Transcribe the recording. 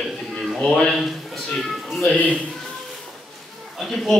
Tin nei moi, kasei um na hi. Akiphong.